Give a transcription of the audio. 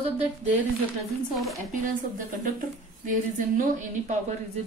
Of that there is a presence or appearance of the conductor, there is a no any power is.